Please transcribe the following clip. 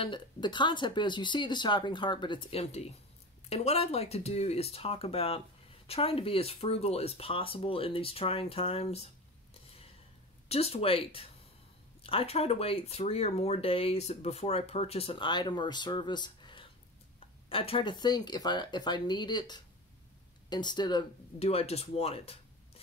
And the concept is you see the shopping cart, but it's empty. And what I'd like to do is talk about trying to be as frugal as possible in these trying times. Just wait. I try to wait 3 or more days before I purchase an item or a service. I try to think if I need it instead of do I just want it.